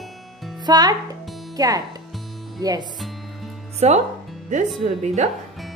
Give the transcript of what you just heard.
Fat cat. Yes. So this will be the